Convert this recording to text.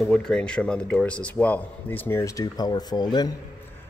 The wood grain trim on the doors as well. These mirrors do power fold in.